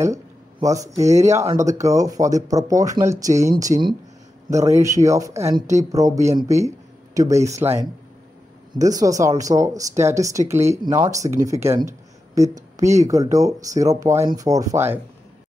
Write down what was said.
Was area under the curve for the proportional change in the ratio of NT-proBNP to baseline. This was also statistically not significant with p equal to 0.45.